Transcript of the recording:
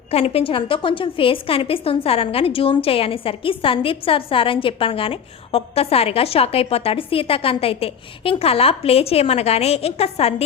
కనిపించడంతో కొంచెం ఫేస్ కనిపిస్తుంది సార్ అనగానే జూమ్ చేయనేసరికి సందీప్ సార్ సార్ అని చెప్పాను కానీ ఒక్కసారిగా షాక్ అయిపోతాడు సీతాకాంత్ అయితే. ఇంకా అలా ప్లే చేయమనగానే ఇంకా సందీప్.